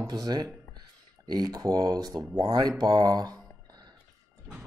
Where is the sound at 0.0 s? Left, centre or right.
Right.